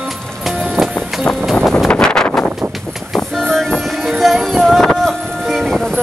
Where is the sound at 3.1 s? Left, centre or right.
Centre.